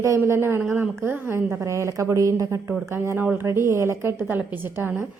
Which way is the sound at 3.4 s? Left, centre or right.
Right.